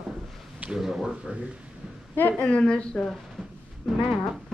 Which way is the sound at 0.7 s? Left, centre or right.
Centre.